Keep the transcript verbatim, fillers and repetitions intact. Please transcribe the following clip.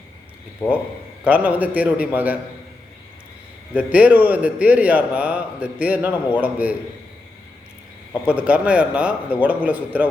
இப்போது கர்ணன் வந்து தேருடைய மகன். இந்த தேர் இந்த தேர் யாருன்னா, இந்த தேர்னா நம்ம உடம்பு. அப்போ இந்த கர்ணன் யாருன்னா இந்த உடம்புல சுற்றுற.